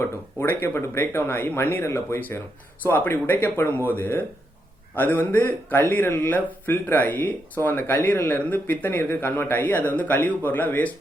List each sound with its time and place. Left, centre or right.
0.0 s speech: left